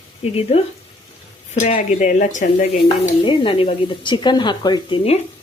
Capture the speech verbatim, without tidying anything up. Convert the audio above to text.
ಈಗಿದು fry ಆಗಿದೆ ಎಲ್ಲ ಚೆಂದಾಗಿ ಎಣ್ಣೆನಲ್ಲಿ. ನಾನಿವಾಗ ಇದು ಚಿಕನ್ ಹಾಕ್ಕೊಳ್ತೀನಿ.